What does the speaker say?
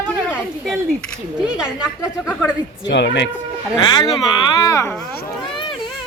তেল দিচ্ছিল। ঠিক আছে, নাকটা চোখা করে দিচ্ছি। চলো নেক্সট। একদম।